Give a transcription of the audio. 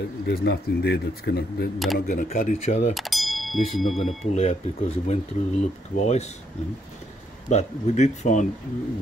There's nothing there that's gonna, they're not gonna cut each other. This is not gonna pull out because it went through the loop twice. But we did find